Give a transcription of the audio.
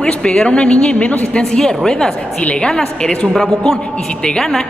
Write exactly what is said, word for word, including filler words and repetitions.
Puedes pegar a una niña y menos si está en silla de ruedas. Si le ganas, eres un bravucón. Y si te gana,